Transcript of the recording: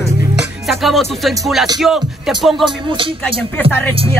Se acabó tu circulación, te pongo mi música y empieza a respirar.